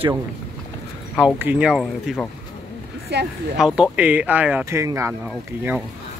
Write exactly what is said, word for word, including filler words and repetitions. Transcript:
好緊要啊地方，一下子。好多 A I 啊，天眼啊，好緊要。